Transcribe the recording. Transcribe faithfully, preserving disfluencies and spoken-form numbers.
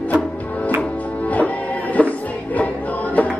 El secreto de